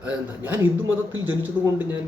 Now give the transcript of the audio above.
എന്താ, ഞാൻ ഹിന്ദു മതത്തിൽ ജനിച്ചതുകൊണ്ട് ഞാൻ